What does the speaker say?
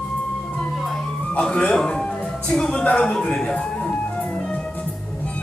아, 그래요? 친구분 다른 분들은요?